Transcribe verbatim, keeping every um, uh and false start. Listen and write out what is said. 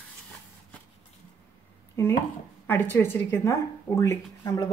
ഇനി അടിച്ചു വെച്ചിരിക്കുന്ന ഉള്ളി നമ്മൾ.